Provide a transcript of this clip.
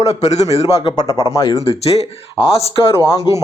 பெரிதும் எதிர்பார்க்கப்பட்ட படமாக இருந்துச்சு. ஆஸ்கார் வாங்கும்.